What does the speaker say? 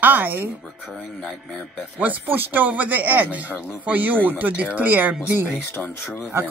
I was pushed over the edge for you to declare me a